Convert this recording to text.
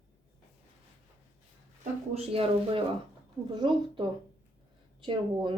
Також я робила в жовто-червону.